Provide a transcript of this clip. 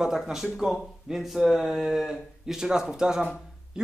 Tak na szybko, więc jeszcze raz powtarzam.